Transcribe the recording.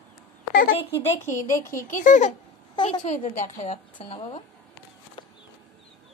দেখি দেখি দেখি, কিছুই তো দেখা যাচ্ছে না বাবা।